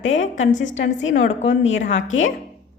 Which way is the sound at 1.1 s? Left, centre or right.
Left.